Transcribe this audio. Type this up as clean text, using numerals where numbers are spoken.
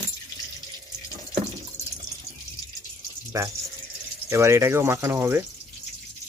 ব্যাস, এবার এটাকেও মাখানো হবে।